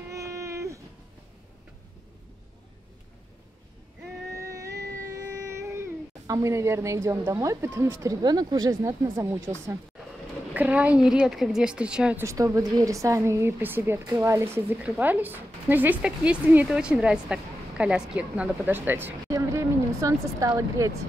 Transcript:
А мы, наверное, идем домой, потому что ребенок уже знатно замучился. Крайне редко где встречаются, чтобы двери сами по себе открывались и закрывались. Но здесь так есть, и мне это очень нравится. Так, коляски надо подождать. Тем временем солнце стало греть.